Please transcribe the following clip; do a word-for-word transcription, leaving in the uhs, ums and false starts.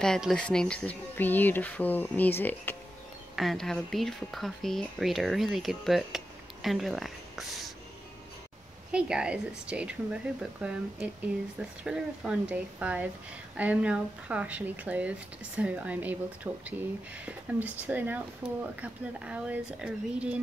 Bed listening to this beautiful music and have a beautiful coffee, read a really good book, and relax. Hey guys, it's Jade from Boho Bookworm. It is the Thrillerathon day five. I am now partially clothed, so I'm able to talk to you. I'm just chilling out for a couple of hours reading.